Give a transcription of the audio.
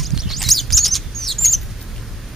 (no speech)